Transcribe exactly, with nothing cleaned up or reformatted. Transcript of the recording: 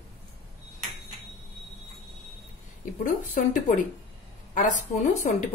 ఇప్పుడు సొంటి పొడి అర స్పూను సొంటి.